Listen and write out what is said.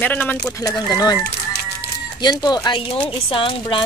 Meron naman po talagang ganon. Yun po ay yung isang brand.